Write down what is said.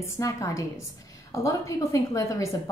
Snack ideas. A lot of people think leather is a